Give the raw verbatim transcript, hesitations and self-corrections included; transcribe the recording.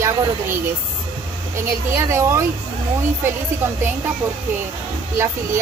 Rodríguez. En el día de hoy, muy feliz y contenta porque la filial